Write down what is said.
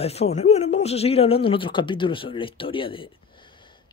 De fauna. Y bueno, vamos a seguir hablando en otros capítulos sobre la historia de